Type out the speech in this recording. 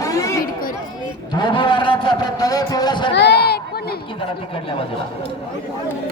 धोबी मारण्याचा प्रयत्न आहे पिवळ्या शर्टाला. जरा तिकडल्या बाजूला.